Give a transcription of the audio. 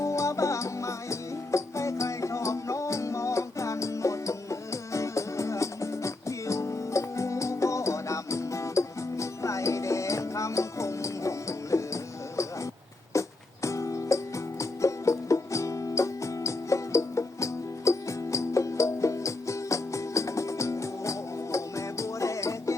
วบ้างไหม ใครๆชอบน้องมองกันหมดเมือง ผิว ก็ดำ ไหลแดงคำคมห่มเหลือง โอ้แม่บัวแดง